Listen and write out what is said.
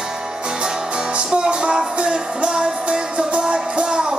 Smoke my fifth life into black clouds.